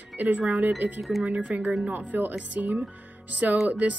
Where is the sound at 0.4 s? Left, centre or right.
Right.